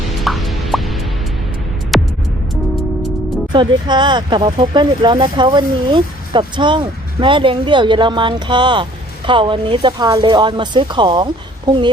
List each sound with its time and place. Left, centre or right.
0.1 s music: centre
1.9 s music: centre
3.5 s speech: centre